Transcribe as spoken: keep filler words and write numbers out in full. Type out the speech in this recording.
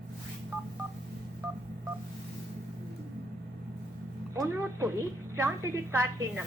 অনুরোধ করি চার digit card pin.